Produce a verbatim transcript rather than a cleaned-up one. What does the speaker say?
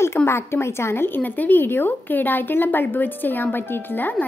Welcome back to my channel. ഇന്നത്തെ video കേടായിട്ടുള്ള bulb വെച്ച് ചെയ്യാൻ പറ്റിയിട്ടുള്ള.